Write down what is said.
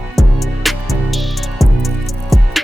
(no speech)